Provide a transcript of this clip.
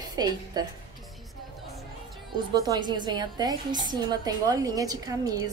Perfeita. Os botõezinhos vêm até aqui em cima, tem golinha de camisa.